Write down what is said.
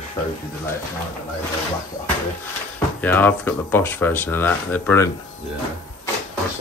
Showed you the latest night, the laser whack it off here. Yeah, I've got the Bosch version of that. They're brilliant. Yeah.